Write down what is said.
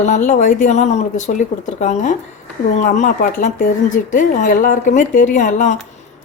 நல்ல வைத்தியம்லாம் நம்மளுக்கு சொல்லி கொடுத்துருக்காங்க. இது உங்கள் அம்மா அப்பாட்டெலாம் தெரிஞ்சுட்டு, அவங்க எல்லாருக்குமே தெரியும் எல்லாம்.